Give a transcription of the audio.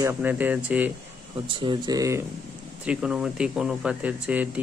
আপনাদের যে হচ্ছে যে ত্রিকোণমিতিক অনুপাতের যে।